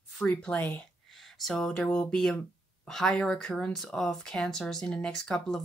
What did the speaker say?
Free play. So there will be a higher occurrence of cancers in the next couple of